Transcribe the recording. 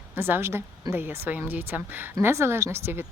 Завжди дає своїм дітям, незалежності від